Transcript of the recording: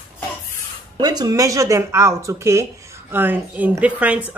I'm going to measure them out, okay, in different